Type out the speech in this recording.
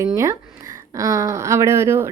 കഴിഞ്ഞ് അവിടെ ഒരു